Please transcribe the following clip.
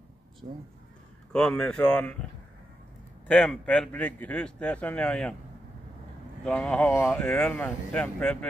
Så. Kommer från Tempel Brygghus, det känner jag igen. De har öl med Tempel.